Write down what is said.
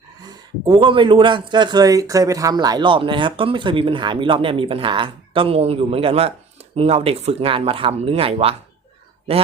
กูก็ไม่รู้นะ ก็เคยไปทำหลายรอบนะครับ ก็ไม่เคยมีปัญหา มีรอบเนี้ยมีปัญหา ก็งงอยู่เหมือนกันว่ามึงเอาเด็กฝึกงานมาทำหรือไงวะ